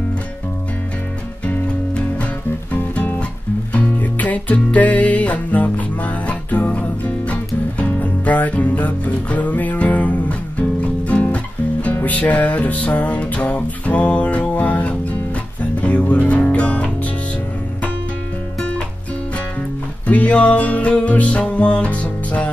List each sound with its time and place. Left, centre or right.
1.4 s music: centre
20.1 s music: centre